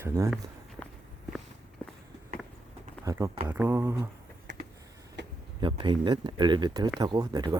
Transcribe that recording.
저는 바로 옆에 있는 엘리베이터를 타고 내려가.